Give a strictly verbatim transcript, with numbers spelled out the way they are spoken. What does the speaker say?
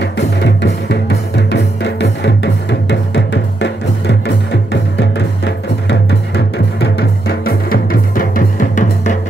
(no speech)